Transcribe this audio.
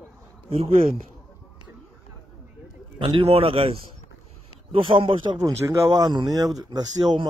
Iri kuenda. Handiri maona guys, ndofamba uchita kutonzvenga vanhu nenyaya yekuti ndasiyawo.